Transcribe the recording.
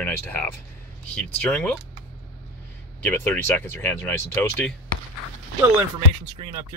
Nice to have. Heated steering wheel. Give it 30 seconds, your hands are nice and toasty. Little information screen up here.